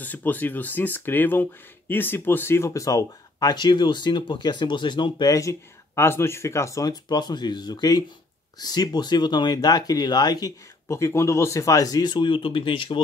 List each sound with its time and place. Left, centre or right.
0.0 s speech: left
5.3 s speech: left
6.9 s speech: left
10.9 s speech: left